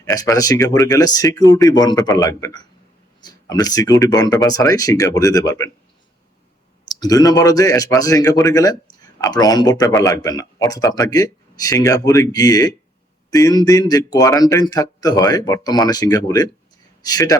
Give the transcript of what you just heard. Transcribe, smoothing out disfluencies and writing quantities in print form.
এসপাসে সিঙ্গাপুরে গেলে security bond paper লাগবে না, আপনি security bond paper ছাড়াই সিঙ্গাপুর যেতে পারবেন। 2 নম্বর যে এসপাসে সিঙ্গাপুরে গেলে আপনার অনবোর্ড পেপার লাগবে না, অর্থাৎ আপনাকে সিঙ্গাপুরে গিয়ে 3 দিন যে কোয়ারেন্টাইন থাকতে হয় বর্তমানে সিঙ্গাপুরে, সেটা।